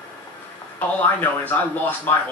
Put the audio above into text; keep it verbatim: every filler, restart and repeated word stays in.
All I know is I lost my whole.